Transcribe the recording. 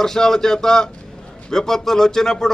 వర్షాల చేత విపత్తులు వచ్చినప్పుడు.